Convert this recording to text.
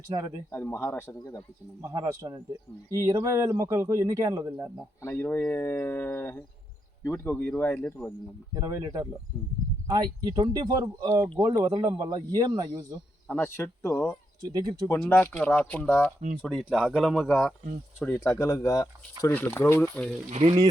తెచ్చినారు అది? అది మహారాష్ట్ర నుంచి తెప్పించినాం. మహారాష్ట్ర నుండి. ఈ 20,000 మొక్కలకు ఎన్ని క్యాన్లు వదిలినారు? అన్న, 20 వీటికి ఒక 25 లీటర్లు వదిలినాం. 20 లీటర్లు. ఈ 24 గోల్డ్ వదలడం వల్ల ఏం నా యూజ్? అన్న, చెట్టు దగ్గర చూపించు. కొండాకు రాకుండా చూడు ఇట్లా అగలముగా, చూడు ఇట్లా అగలగా, చూడు ఇట్లా గ్రీనీ.